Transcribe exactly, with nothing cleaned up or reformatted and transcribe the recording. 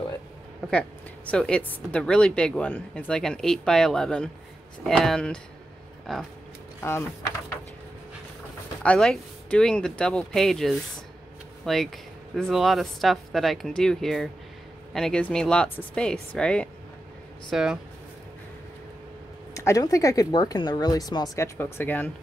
It. Okay, so it's the really big one. It's like an eight by eleven, and oh, um, I like doing the double pages. Like, there's a lot of stuff that I can do here, and it gives me lots of space, right? So, I don't think I could work in the really small sketchbooks again.